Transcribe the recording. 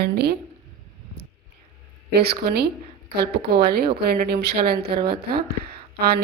వేసుకొని కలుపుకోవాలి. ఒక 2 నిమిషాలైన తర్వాత ఆ.